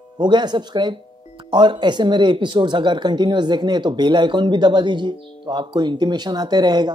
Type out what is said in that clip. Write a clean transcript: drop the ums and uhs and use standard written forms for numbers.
हो गया सब्सक्राइब? और ऐसे मेरे एपिसोड्स अगर कंटिन्यूअस देखने हैं तो बेल आइकॉन भी दबा दीजिए, तो आपको इंटीमेशन आते रहेगा।